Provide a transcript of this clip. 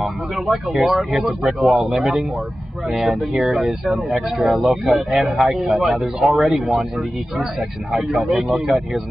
Here's the brick wall limiting, and here is an extra low cut and high cut. Now there's already one in the EQ section, high cut and low cut. Here's